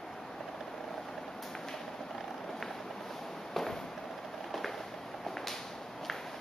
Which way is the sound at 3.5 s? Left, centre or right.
Centre.